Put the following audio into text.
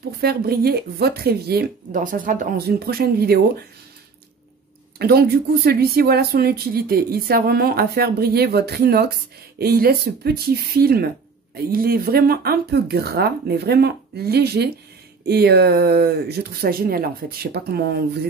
Pour faire briller votre évier. Ça sera dans une prochaine vidéo. Donc du coup, celui-ci, voilà son utilité. Il sert vraiment à faire briller votre inox et il laisse ce petit film. Il est vraiment un peu gras, mais vraiment léger. Et je trouve ça génial en fait. Je sais pas comment vous